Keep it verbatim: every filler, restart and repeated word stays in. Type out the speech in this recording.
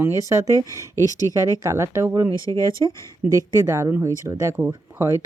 রঙের সাথে এই স্টিকারের কালারটাও পুরো মিশে গেছে, দেখতে দারুণ হয়েছিল। দেখো হয়তো।